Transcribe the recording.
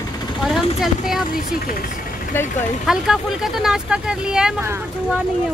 और हम चलते हैं अब ऋषिकेश। बिल्कुल। हल्का फुल्का तो नाश्ता कर लिया है मगर कुछ हुआ नहीं है।